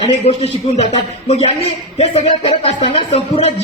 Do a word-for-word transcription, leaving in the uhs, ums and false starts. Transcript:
अनेक गोष्टी शिकून जातात. मग यांनी हे सगळं करत असताना संपूर्ण.